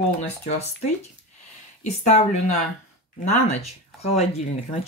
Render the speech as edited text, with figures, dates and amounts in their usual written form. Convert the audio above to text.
Полностью остыть. И ставлю на ночь в холодильник на